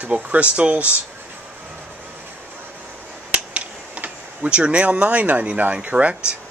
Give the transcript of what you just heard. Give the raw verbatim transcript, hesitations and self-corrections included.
Crystals, which are now nine ninety-nine, correct?